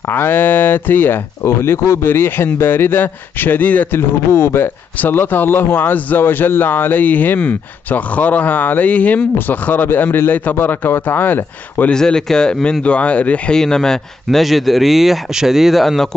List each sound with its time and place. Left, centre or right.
0.1 s speech: left
1.4 s speech: left
3.9 s speech: left
5.0 s speech: left
11.9 s speech: centre
13.6 s speech: centre